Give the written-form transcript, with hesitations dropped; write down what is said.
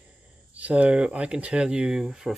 So I can tell you for a